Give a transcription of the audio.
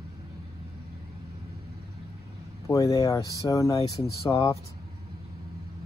Boy, they are so nice and soft.